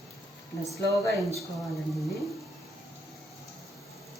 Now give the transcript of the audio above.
ఇలా స్లోగా వేయించుకోవాలండి ఇవి.